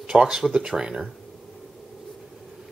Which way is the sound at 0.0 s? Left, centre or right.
Right.